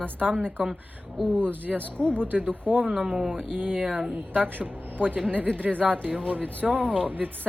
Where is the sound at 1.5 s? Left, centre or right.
Right.